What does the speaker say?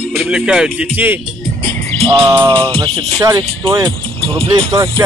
Привлекают детей. Значит, шарик стоит рублей 45.